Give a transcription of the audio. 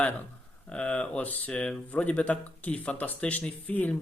Венон. Ось, вроді би такий фантастичний фільм.